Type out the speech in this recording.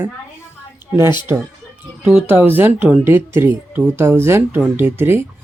Next 2023, 2023.